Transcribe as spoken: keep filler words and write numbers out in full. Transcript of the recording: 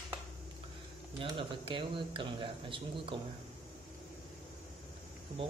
Nhớ là phải kéo cái cần gạt này xuống cuối cùng nha. Bốn.